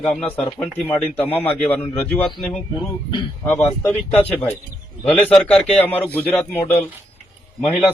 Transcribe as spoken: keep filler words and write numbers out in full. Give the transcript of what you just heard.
ગામના સરપંચથી માંડીને તમામ આગેવાનોની રજૂઆતને હું પૂરું, આ વાસ્તવિકતા છે ભાઈ. ભલે સરકાર કે અમારું ગુજરાત મોડલ મહિલા.